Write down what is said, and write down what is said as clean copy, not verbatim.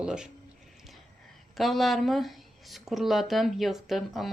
Olur. Qablarımı quruladım, yığdım, amma.